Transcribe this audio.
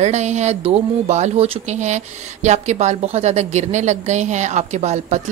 रहे हैं, दो मुंह बाल हो चुके हैं या आपके बाल बहुत ज़्यादा गिरने लग गए हैं, आपके बाल पतले।